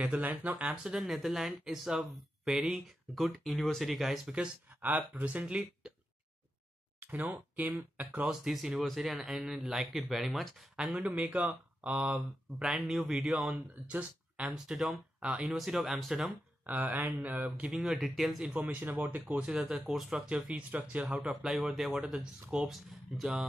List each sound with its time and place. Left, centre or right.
0.0 s speech: centre
0.8 s speech: centre
4.8 s speech: centre
7.0 s speech: centre
8.3 s speech: centre
10.8 s speech: centre
16.6 s speech: right
17.9 s speech: centre
18.4 s speech: centre
21.3 s speech: centre